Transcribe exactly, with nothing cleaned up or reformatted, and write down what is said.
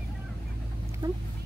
Come.